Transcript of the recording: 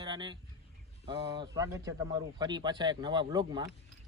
સ્વાગત છે તમારું ફરી પાછા એક નવા વ્લોગમાં.